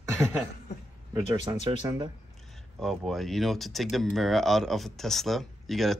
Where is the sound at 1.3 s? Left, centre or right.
Centre.